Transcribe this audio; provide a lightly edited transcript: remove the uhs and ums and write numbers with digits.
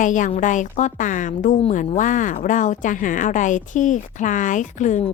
แต่อย่างไรก็ตามดูเหมือนว่าเราจะหาอะไรที่คล้ายคลึง